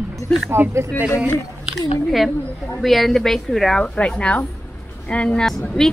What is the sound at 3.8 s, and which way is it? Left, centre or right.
A woman's voice, centre.